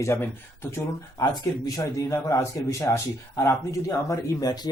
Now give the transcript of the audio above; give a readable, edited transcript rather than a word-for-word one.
যাবেন। তো চলুন আজকের বিষয় দেরি না করে আজকের বিষয় আসি। আর আপনি যদি আমার এই ম্যাটেরিয়াল